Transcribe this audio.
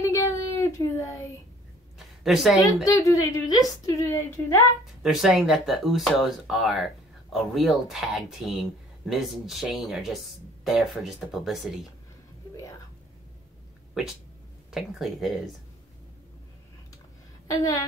Together? Do they? They're saying Do they do this? Do they do that? They're saying that the Usos are a real tag team. Miz and Shane are just there for just the publicity. Yeah. Which technically it is. And then